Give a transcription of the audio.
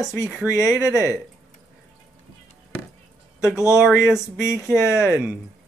Yes, we created it! The glorious beacon!